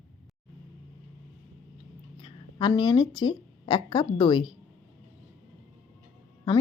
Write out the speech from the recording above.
আর নিয়ে নিচ্ছি 1 কাপ দই। আমি।